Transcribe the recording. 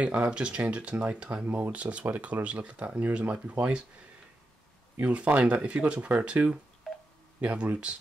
I've just changed it to nighttime mode, so that's why the colors look like that, and yours it might be white. You will find that if you go to whereTo, you have routes.